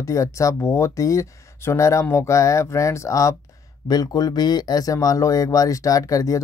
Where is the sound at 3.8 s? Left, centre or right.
Left.